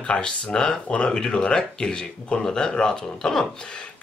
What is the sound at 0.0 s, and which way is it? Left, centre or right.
Speech, left.